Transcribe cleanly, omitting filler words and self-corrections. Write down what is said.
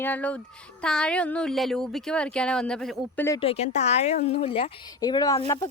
താഴെ ഒന്നുമില്ല. ലൂബിക്ക് പറിക്കാനാണ് വന്നത്, പക്ഷെ ഉപ്പിലിട്ട് വയ്ക്കാൻ താഴെ ഒന്നുമില്ല. ഇവിടെ വന്നപ്പോൾ.